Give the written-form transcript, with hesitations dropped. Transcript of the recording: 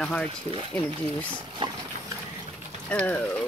Hard to introduce. Oh.